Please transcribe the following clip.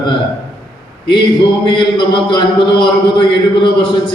ഈ ഭൂമിയിൽ നമുക്ക് 50-ഓ 60-ഓ 70-ഓ വർഷം.